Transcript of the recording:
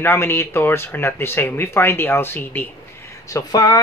Denominators are not the same. We find the LCD. So 5.